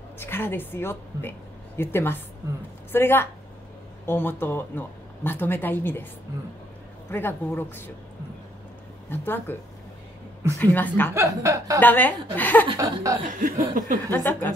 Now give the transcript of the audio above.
力ですよって言ってます。それが大元のまとめた意味です。これが五六種。なんとなくわかりますか？ダメ？なんとなく。